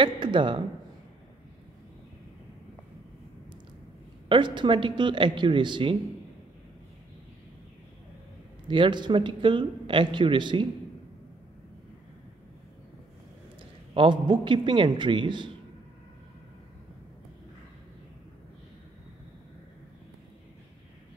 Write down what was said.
Check the arithmetical accuracy, of bookkeeping entries.